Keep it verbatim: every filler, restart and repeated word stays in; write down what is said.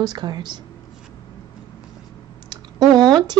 Postcards. Oh,